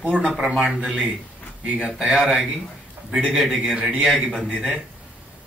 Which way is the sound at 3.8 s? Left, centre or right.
Right.